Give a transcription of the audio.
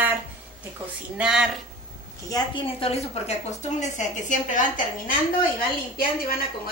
De cocinar, que ya tienen todo listo, porque acostúmbrense a que siempre van terminando y van limpiando y van acomodando.